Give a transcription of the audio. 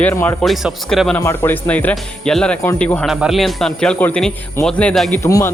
Share ಮಾಡ್ಕೊಳ್ಳಿ, ಸಬ್ಸ್ಕ್ರೈಬನ್ನು ಮಾಡ್ಕೊಳ್ಳಿ ಸ್ನೇಹಿತರೆ. ಎಲ್ಲರ ಅಕೌಂಟಿಗೂ ಹಣ ಬರಲಿ ಅಂತ ನಾನು ಕೇಳ್ಕೊಳ್ತೀನಿ. ಮೊದಲನೇದಾಗಿ ತುಂಬ.